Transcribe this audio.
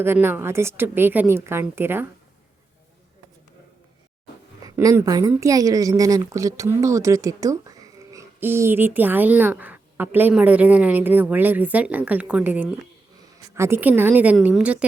ಆದಷ್ಟು ಬೇಗ ನೀವು ಕಾಣ್ತೀರಾ. ನಾನು ಬಾಣಂತಿ ಆಗಿರೋದ್ರಿಂದ ನನ್ನ ಕೂದಲು ತುಂಬ ಉದುರುತ್ತಿತ್ತು. ಈ ರೀತಿ ಆಯಿಲ್ನ ಅಪ್ಲೈ ಮಾಡೋದ್ರಿಂದ ನಾನು ಇದರಿಂದ ಒಳ್ಳೆ ರಿಸಲ್ಟ್ನ ಕಂಡ್ಕೊಂಡಿದ್ದೀನಿ. ಅದಕ್ಕೆ ನಾನು ಇದನ್ನು ನಿಮ್ಮ ಜೊತೆ.